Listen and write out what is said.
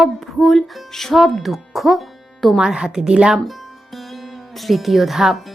ভুল, সব দুঃখ তোমার হাতে দিলাম। তৃতীয় ধাপ।